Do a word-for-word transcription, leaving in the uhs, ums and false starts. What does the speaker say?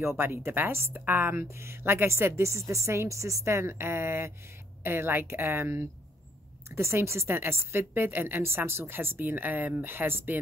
Your body the best. Um, like I said, this is the same system, uh, uh, like um, the same system as Fitbit, and M Samsung has been um, has been.